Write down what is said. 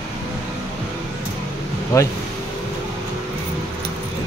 Oi.